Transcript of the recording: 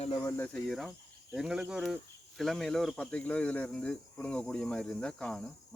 லெவலில் செய்கிறோம். எங்களுக்கு ஒரு கிழமையில் ஒரு 10 கிலோ இதில் இருந்து பிடுங்கக்கூடிய மாதிரி இருந்தால் காணும்.